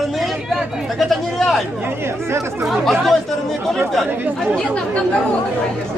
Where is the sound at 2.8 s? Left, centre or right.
Centre.